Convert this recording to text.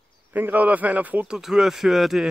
Bin gerade auf meiner Fototour für die